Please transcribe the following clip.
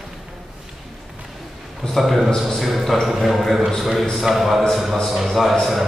Konstatujem da smo sedmu tačku dnevnog reda usvojili sa 20 glasova za i 7.